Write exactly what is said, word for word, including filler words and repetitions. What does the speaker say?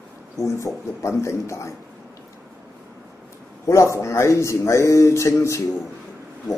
官服六品頂戴。好啦，逢喺以前喺清朝。